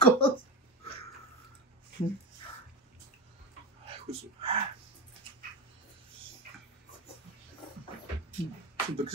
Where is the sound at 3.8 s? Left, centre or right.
Centre.